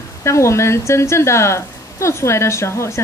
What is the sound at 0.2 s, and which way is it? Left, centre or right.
A woman's voice, left.